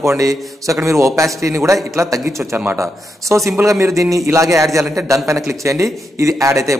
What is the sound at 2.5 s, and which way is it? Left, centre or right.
Speech, right.